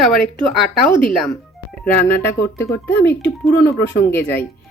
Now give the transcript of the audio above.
আবার একটু আটাও দিলাম। রান্নাটা করতে করতে আমি একটু পুরনো প্রসঙ্গে যাই।